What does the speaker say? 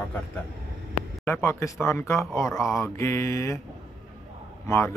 करता है पाकिस्तान का। और आगे मार्ग।